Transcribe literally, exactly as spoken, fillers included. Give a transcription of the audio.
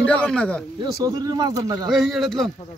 না গা। এ চৌধুরীর মাছ ধর না গা। ওই হিঙ্গেড়ে।